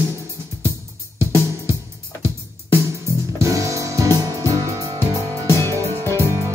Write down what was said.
(no speech)